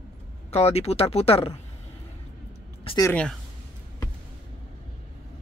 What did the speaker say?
Kalau diputar-putar setirnya.